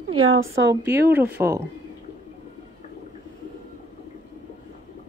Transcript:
Y'all so beautiful.